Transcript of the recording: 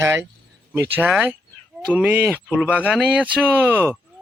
মিঠাই, তুমি ফুল বাগানে আছো?